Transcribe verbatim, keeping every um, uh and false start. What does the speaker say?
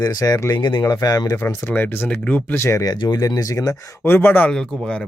Share link നിങ്ങളെ family, friends, റിലേറ്റീവ്സിന്റെ ഗ്രൂപ്പിൽ ഷെയർ ചെയ്യുക. ജോലി അന്വേഷിക്കുന്ന ഒരുപാട് ആളുകൾക്ക് ഉപകാരം.